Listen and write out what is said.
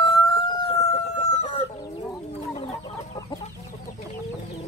(no speech)